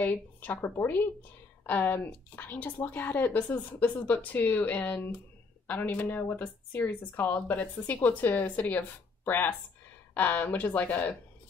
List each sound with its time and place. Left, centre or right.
0.0 s a woman's voice: left